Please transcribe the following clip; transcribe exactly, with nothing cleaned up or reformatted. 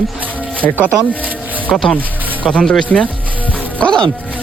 কথন কথন কথন তো কইস না, কথন।